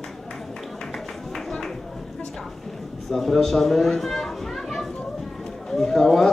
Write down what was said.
Zapraszamy Michała.